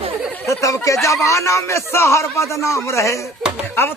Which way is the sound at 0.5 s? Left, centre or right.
Left.